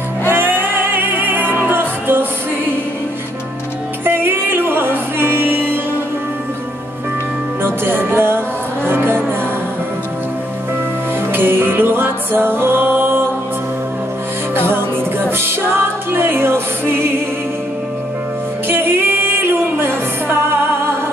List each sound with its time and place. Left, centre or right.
0.3 s music: right
4.0 s music: right
7.6 s music: right
11.1 s music: right
14.5 s music: right
18.7 s music: right